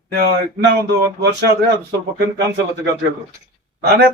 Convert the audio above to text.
ಇನ್ನ ಒಂದು ಒಂದು ವರ್ಷ ಆದ್ರೆ ಅದು ಸ್ವಲ್ಪ ಕಣ್ ಕಾಣಿಸಲ್ಲ ತಿರ್ಗಾ ಅಂತ ಹೇಳಿದ್ರು. ನಾನೇ.